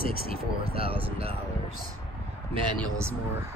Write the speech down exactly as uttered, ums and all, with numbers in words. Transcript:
sixty-four thousand dollars. Manual's more.